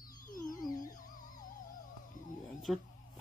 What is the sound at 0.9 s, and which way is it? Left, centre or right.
Music, left.